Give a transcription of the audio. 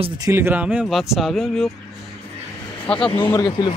Telegram'i ham, WhatsApp'i ham yo'q. Faqat nomerga telefon.